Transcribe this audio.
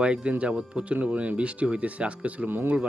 কয়েকদিন যাবৎ প্রচণ্ড পরিমাণে বৃষ্টি হইতেছে। আজকে ছিল মঙ্গলবার।